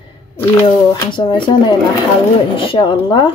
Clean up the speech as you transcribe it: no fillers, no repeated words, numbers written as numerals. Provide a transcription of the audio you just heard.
Iyo waxaan sameysanaynaa xalwo, insha Allah.